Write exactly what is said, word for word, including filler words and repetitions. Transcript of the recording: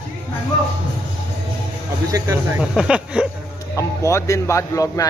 अभिषेक कर रहा है। हम बहुत दिन बाद ब्लॉग में आए।